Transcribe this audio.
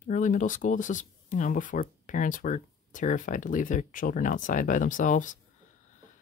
Early middle school. This is, you know, before parents were terrified to leave their children outside by themselves.